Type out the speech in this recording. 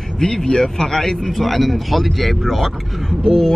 Wie wir verreisen zu einem Holiday-Vlog.